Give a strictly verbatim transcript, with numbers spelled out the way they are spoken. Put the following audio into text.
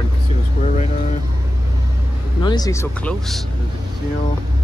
In Casino Square right now. No need to be so close. There's a casino.